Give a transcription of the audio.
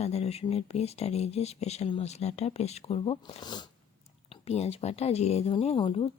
আদা রসুনের পেস্ট আর এই যে স্পেশাল মশলাটা পেস্ট করব। পেঁয়াজ বাটা, জিরে, ধনে, হলুদ।